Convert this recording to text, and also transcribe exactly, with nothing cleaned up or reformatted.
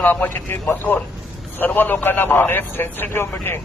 बापाची ती बसून सर्व लोकांना बोलून एक सेन्सिटिव्ह मिटिंग.